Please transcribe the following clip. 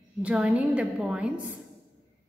Joining the points.